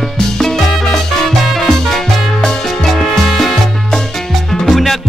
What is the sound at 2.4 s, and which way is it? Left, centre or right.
Salsa music, centre.